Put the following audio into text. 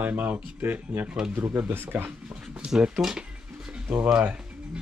Най-малките някоя друга дъска. Общо взето, това е.